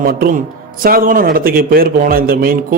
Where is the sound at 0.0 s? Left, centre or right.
Right.